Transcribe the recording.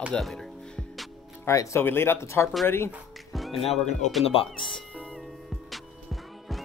I'll do that later. All right, so we laid out the tarp already, and now we're gonna open the box.